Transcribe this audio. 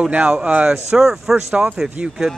Now, sir, first off, if you could